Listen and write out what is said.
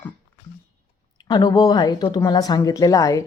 अनुभव आहे तो तुम्हाला सांगितलेला आहे.